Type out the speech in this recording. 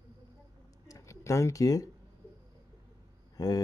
Tant que.